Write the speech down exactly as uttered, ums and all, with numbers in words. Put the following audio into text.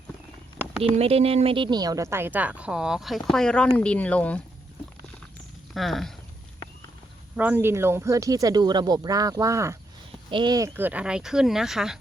ดินไม่ได้แน่นไม่ได้เหนียว เดี๋ยวไต่จะขอค่อยๆร่อนดินลง อ่า ร่อนดินลงเพื่อที่จะดูระบบรากว่า เอ๊ะเกิดอะไรขึ้นนะคะ